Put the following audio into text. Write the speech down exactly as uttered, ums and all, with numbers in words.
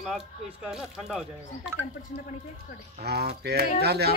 दिमाग इसका है ना ठंडा हो जाएगा। हाँ, पे।